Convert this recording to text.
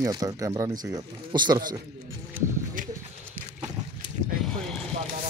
आता, कैमरा नहीं सही आता उस तरफ से।